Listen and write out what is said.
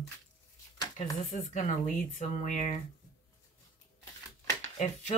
Because this is going to lead somewhere. It